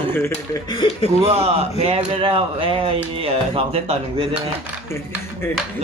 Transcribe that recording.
กูก็แพ้ไปแล้วแพ้ไป2 เซตต่อ1 เซตใช่ไหม